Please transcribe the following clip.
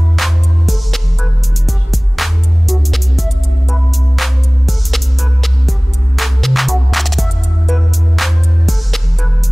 (no speech)